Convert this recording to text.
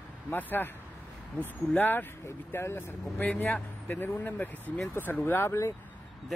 Masa muscular, evitar la sarcopenia, tener un envejecimiento saludable.